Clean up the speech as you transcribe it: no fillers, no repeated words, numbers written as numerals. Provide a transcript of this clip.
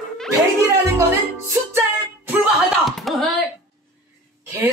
100이라는 거는 숫자에 불과하다.